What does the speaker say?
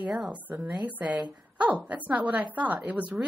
else, and they say, oh, that's not what I thought. It was